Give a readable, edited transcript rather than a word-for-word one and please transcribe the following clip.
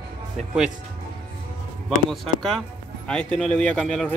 Después vamos acá. A este no le voy a cambiar los